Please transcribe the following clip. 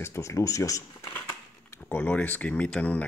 Estos lucios, colores que imitan una